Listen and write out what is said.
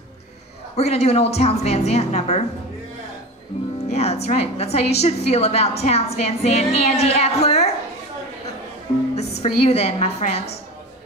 We're going to do an old Townes Van Zandt number. Yeah, that's right. That's how you should feel about Townes Van Zandt, Andy Epler. This is for you then, my friend.